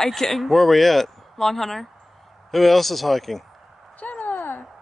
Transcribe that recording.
Hiking. Where are we at? Longhunter. Who else is hiking? Jenna.